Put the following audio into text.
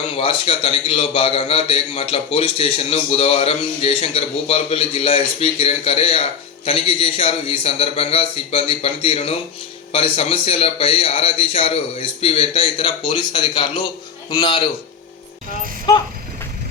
వార్షిక తనిఖీల్లో భాగంగా టేకుమట్ల పోలీస్ స్టేషన్ను బుధవారం జయశంకర్ భూపాలపల్లి జిల్లా ఎస్పీ కిరణ్ ఖరే తనిఖీ చేశారు. ఈ సందర్భంగా సిబ్బంది పనితీరును, వారి సమస్యలపై ఆరా తీశారు. ఎస్పీ వెంట ఇతర పోలీస్ అధికారులు ఉన్నారు.